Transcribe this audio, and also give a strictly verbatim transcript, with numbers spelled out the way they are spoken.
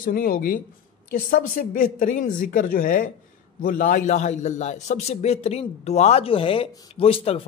सुनी होगी कि सबसे बेहतरीन जिक्र जो है वो ला इलाहा इल्लल्लाह है, सबसे बेहतरीन दुआ जो है वो इस्तगफार।